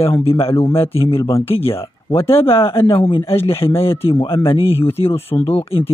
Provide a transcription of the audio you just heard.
بمعلوماتهم البنكية. وتابع أنه من أجل حماية مؤمنيه يثير الصندوق.